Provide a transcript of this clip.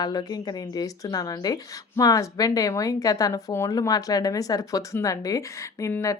హాల్లోకి ఇంకా నేను చేస్తున్నానండి. మా హస్బెండ్ ఏమో ఇంకా తను ఫోన్లు మాట్లాడడమే సరిపోతుందండి. నిన్న.